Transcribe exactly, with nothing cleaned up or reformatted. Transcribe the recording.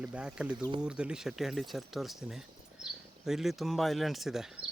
ಬ್ಯಾಕಲ್ಲಿ ದೂರದಲ್ಲಿ ಶೆಟ್ಟಿಹಳ್ಳಿ ಚರ್ಚ್ ತೋರಿಸ್ತೀನಿ. ಇಲ್ಲಿ ತುಂಬ ಐಲ್ಯಾಂಡ್ಸ್ ಇದೆ.